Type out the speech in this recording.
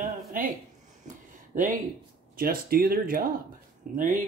Hey, they just do their job. And there you